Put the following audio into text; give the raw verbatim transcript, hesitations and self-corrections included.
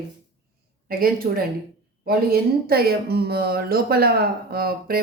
Again చూడండి, వాళ్ళు ఎంత లోపల ప్రేమ.